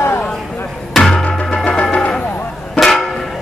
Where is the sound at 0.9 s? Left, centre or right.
Centre.